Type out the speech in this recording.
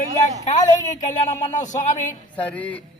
என் காலைக்கு கல்யாணம் பண்ண சுவாமி. சரி.